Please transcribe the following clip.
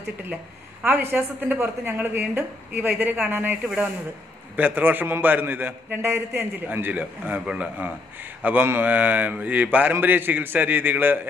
സംഭവിച്ചിട്ടില്ല. ആ വിശ്വാസത്തിന്റെ പുറത്ത് ഞങ്ങൾ വീണ്ടും ഈ വൈദ്യരെ കാണാനായിട്ട് ഇവിടെ വന്നത്. ഇപ്പൊ എത്ര വർഷം മുമ്പായിരുന്നു ഇത്? 2005. അഞ്ചില്. അപ്പം ഈ പാരമ്പര്യ ചികിത്സാ രീതികൾ.